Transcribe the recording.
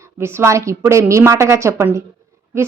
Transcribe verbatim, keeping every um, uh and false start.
విశ్వానికి ఇప్పుడే మీ మాటగా చెప్పండి.